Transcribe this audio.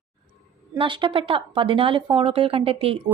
നഷ്ടപ്പെട്ട 14 ഫോണുകൾ കണ്ടെത്തി.